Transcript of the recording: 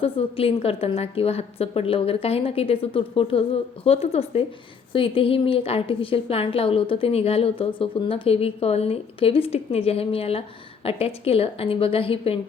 तसं क्लीन करताना किंवा हातचं पडलं वगैरे काही ना काही त्याचं तुटफूट होतच असते. सो इथेही मी एक आर्टिफिशियल प्लांट लावलं होतं, ते निघालं होतं. सो पुन्हा फेविकॉलने, फेविस्टिकने जे आहे मी याला अटॅच केलं आणि बघा ही पेंटिंग.